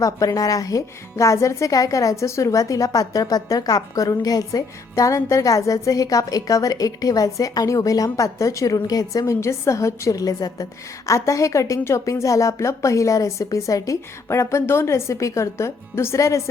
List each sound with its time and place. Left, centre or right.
0.0 s a woman's voice: left